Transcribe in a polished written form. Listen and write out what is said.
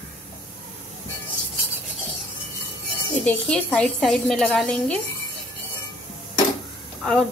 ये देखिए side side में लगा लेंगे और।